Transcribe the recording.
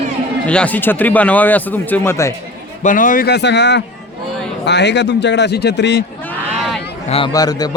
म्हणजे अशी छत्री बनवावी असं तुमचं मत आहे. बनवावी का सांगा? आहे का तुमच्याकडे अशी छत्री? हां, बरं.